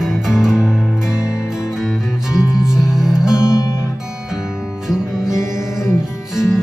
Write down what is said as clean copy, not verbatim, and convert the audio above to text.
Take your time, don't live.